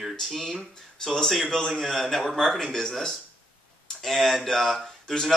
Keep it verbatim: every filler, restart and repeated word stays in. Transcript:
Your team. So let's say you're building a network marketing business, and uh, there's another